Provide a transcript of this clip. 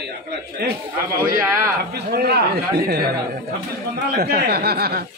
हाँ बाबूजी आया। 26-15, 26-15 लग गए।